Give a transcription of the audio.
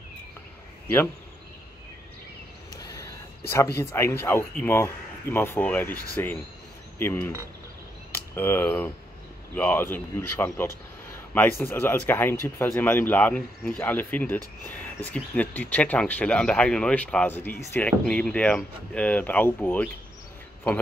Hier. Das habe ich jetzt eigentlich auch immer, immer vorrätig gesehen. Im Kühlschrank dort. Meistens also als Geheimtipp, falls ihr mal im Laden nicht alle findet. Es gibt die Jet-Tankstelle an der Heine-Neustraße. Die ist direkt neben der Brauburg vom